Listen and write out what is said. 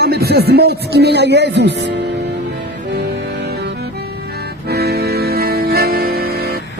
Przez moc imienia Jezus.